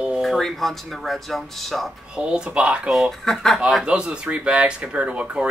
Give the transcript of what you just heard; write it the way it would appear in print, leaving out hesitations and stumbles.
Kareem Hunt's in the red zone suck. Whole debacle. Those are the three backs compared to what Corey.